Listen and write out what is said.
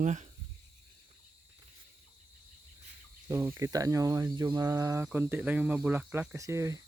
So kita nyo medyo makonti lang yung mabulaklak kasi.